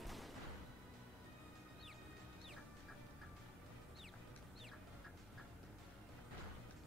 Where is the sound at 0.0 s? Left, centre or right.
Centre.